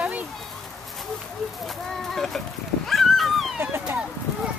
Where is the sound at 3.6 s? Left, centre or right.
Right.